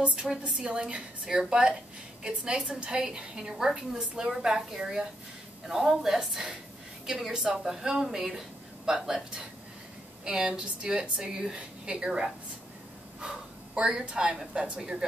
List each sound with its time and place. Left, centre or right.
0.4 s speech: right
13.7 s speech: centre